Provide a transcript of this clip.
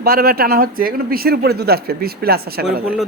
বারবার টানা হচ্ছে, এগুলো 20-এর উপরে দুধ আসবে, 20 প্লাস আশা করা যায়। পরিপূর্ণ।